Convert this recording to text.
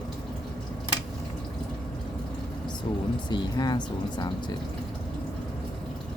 045037